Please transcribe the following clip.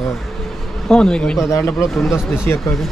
කොහොමද මේක වෙන්නේ? ඕක දාන්න පුළුවන් 3200ක් වගේ.